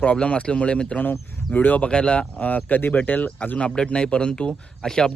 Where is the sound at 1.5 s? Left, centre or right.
Left.